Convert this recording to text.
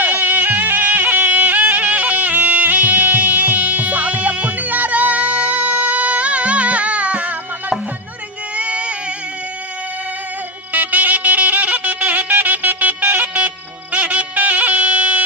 சாமிய புண்ணியாரே மணல் கண்ணுருங்கு.